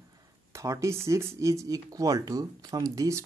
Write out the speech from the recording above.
36 is equal to, from this